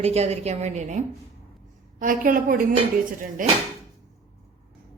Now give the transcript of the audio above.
പിടിക്കാതിരിക്കാൻ വേണ്ടിയാണ്. ബാക്കിയുള്ള പൊടി മൂടി വെച്ചിട്ടുണ്ട്.